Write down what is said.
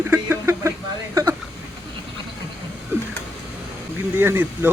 Hindi yung pabalik-balik. Hindi yan itlog.